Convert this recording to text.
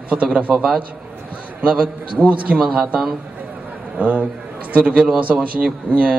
Fotografować. Nawet łódzki Manhattan, który wielu osobom się nie